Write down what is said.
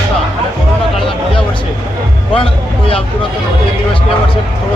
હતા અને કોરોના કાળના બીજા વર્ષે પણ કોઈ આવતું નહોતું. એ દિવસ એ વર્ષે થોડો.